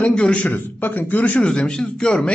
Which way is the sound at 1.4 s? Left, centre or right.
Centre.